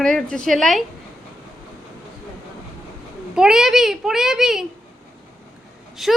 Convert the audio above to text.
হচ্ছে সেলাই। পড়ে যাবি, পড়ে যাবি।